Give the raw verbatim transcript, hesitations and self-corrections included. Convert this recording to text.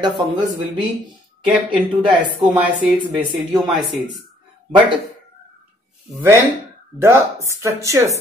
The fungus will be kept into the ascomycetes, basidiomycetes. But when the structures